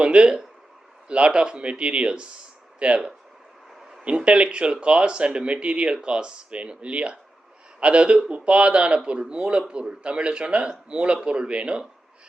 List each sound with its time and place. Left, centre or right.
0.0 s speech: right